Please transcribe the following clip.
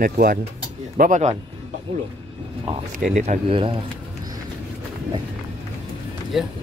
Tuan. Berapa tuan? 40. Ah, standard harga lah. Ya.